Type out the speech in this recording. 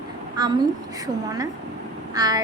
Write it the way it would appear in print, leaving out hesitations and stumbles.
আমি সুমনা আর।